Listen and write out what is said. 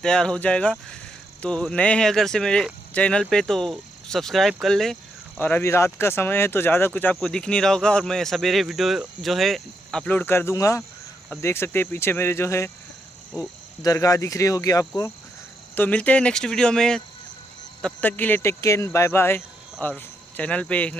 तैयार हो जाएगा। तो नए हैं अगर से मेरे चैनल पे तो सब्सक्राइब कर ले। और अभी रात का समय है तो ज़्यादा कुछ आपको दिख नहीं रहा होगा और मैं सवेरे वीडियो जो है अपलोड कर दूंगा। अब देख सकते हैं पीछे मेरे जो है वो दरगाह दिख रही होगी आपको। तो मिलते हैं नेक्स्ट वीडियो में, तब तक के लिए take care, bye bye. और चैनल पे।